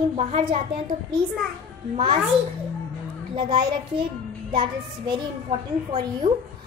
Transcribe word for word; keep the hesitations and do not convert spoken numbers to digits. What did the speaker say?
बाहर जाते हैं तो प्लीज़ मास्क लगाए रखिए, that is very important for you.